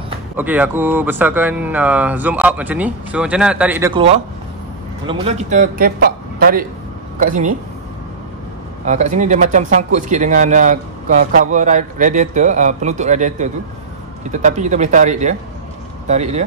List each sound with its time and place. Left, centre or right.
0.1 s speech: centre
8.8 s a man's voice: centre